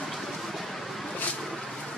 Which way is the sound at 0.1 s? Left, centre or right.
Centre.